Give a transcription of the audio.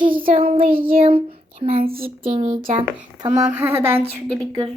Heyecanlıyım. Hemencik deneyeceğim. Tamam, ben şurada bir göz.